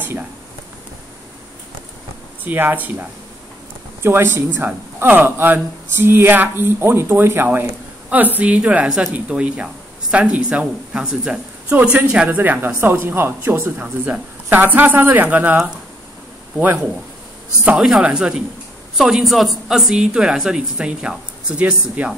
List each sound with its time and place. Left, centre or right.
2.4 s a woman's voice: right
12.3 s speech: right
18.0 s a woman's voice: centre